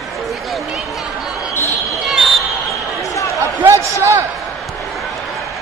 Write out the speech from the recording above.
A good shot.